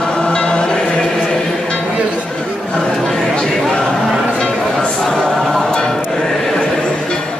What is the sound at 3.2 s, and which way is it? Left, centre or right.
Chatter, centre.